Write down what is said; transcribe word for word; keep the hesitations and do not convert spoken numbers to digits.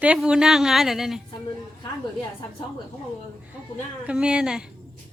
เตปูนางง่ายเดี๋ยวนี้ ทำมันค้านเบื่อเนี่ยทำสองเบื่อเขาบอกเขากูหน้า ก็แม่น่ะ